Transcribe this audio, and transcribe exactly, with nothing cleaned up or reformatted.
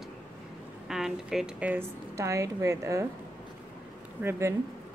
and it is tied with a ribbon.